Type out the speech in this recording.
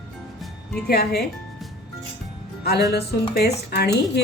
इथे आहे आलं लसूण पेस्ट आणि.